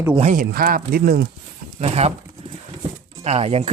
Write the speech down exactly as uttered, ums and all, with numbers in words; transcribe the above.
ดูให้เห็นภาพนิดนึง นะครับ อ่ายัง